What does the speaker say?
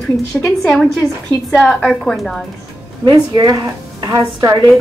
Between chicken sandwiches, pizza, or corn dogs. Ms. Greer has started